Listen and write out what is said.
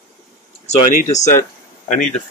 So I need to